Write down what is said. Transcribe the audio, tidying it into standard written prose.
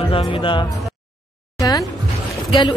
감사합니다. كان قالوا.